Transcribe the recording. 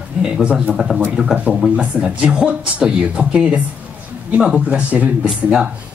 ご存知の方もいるかと思いますが、ジホッチという時計です。今僕がしてるんですが、